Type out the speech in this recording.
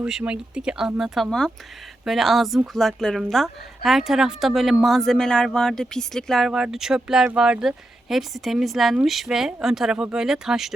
Hoşuma gitti ki anlatamam. Böyle ağzım kulaklarımda. Her tarafta böyle malzemeler vardı, pislikler vardı, çöpler vardı. Hepsi temizlenmiş ve ön tarafa böyle taş.